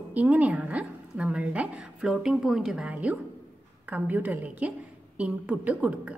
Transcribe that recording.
ഇങ്ങനെയാണ് നമ്മളുടെ floating point value കമ്പ്യൂട്ടറിലേക്ക് ഇൻപുട്ട് കൊടുക്കുക.